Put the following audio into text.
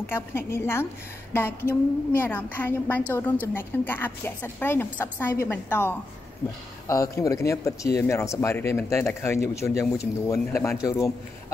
កែវភ្នែកនេះឡើងដែលខ្ញុំមានអារម្មណ៍ថាខ្ញុំបានចូលរួមចំណែកក្នុងការអភិរក្សសត្វព្រៃនិងផ្សព្វផ្សាយវាបន្ត។ បាទខ្ញុំក៏ដូចគ្នាពិតជាមានអារម្មណ៍សប្បាយរីករាយមែនទែនដែលឃើញយុវជនយើងមួយចំនួនដែលបានចូលរួម។